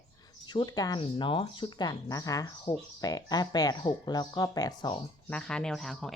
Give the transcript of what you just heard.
ชุดกันเนาะชุดกันนะคะ6 8 8 6 แล้วก็ 8 2 นะคะ แนวทางของ